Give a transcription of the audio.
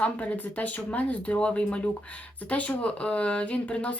Насамперед за те, що в мене здоровий малюк, за те, що він приносить.